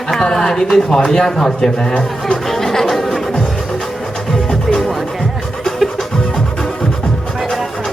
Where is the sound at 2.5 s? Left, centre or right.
Centre.